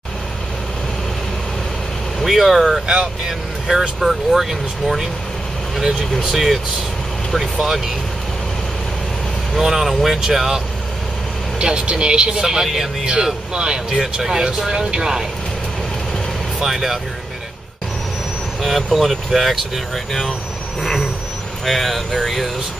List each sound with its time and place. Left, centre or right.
2.1 s speech: centre
2.9 s speech: centre
9.5 s speech: centre
11.6 s speech: centre
16.5 s speech: centre
18.6 s speech: centre
21.6 s speech: centre